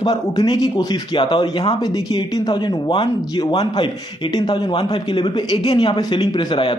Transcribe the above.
बार उठने की कोशिश किया था और यहाँ पे देखिए 18,015 के लेवल पे अगेन यहाँ पे सेलिंग प्रेशर आया।